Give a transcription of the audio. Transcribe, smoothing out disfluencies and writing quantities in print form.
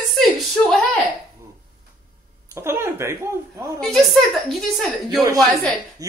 Suit short hair. I don't know, babe. Why You just said that. You just said that you're the one that said.